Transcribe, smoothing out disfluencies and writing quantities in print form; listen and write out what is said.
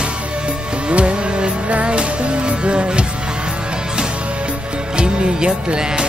And when the night embraces us, give me your glass.